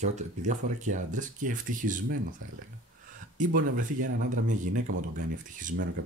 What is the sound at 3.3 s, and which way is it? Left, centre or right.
Speech, right.